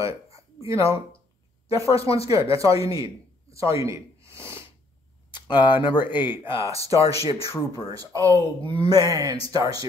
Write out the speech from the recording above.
But, you know, that first one's good. That's all you need. That's all you need. Number 8, Starship Troopers. Oh, man, Starship